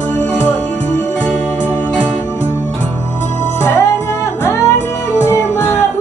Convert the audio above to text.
울고 있는 사랑하는 내 마음.